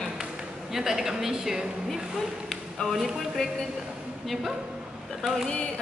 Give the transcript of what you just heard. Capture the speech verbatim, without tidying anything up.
Yang tak ada kat Malaysia. Ni pun, oh, ni pun cracker juga. Ni apa? Tak tahu ni.